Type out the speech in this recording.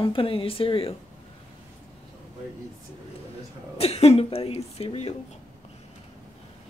I'm putting in your cereal. Nobody eats cereal in this house. Nobody eats cereal.